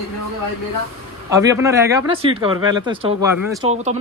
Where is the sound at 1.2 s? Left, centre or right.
Centre.